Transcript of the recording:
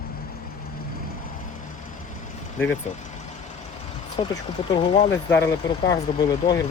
900. Соточку поторгувались, вдарили по руках, зробили договір.